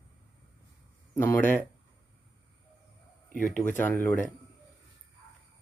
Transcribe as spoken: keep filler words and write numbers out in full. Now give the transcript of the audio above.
നമ്മുടെ യൂട്യൂബ് ചാനലിലൂടെ.